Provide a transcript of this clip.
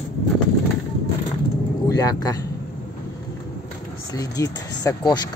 Гуляка следит с окошка.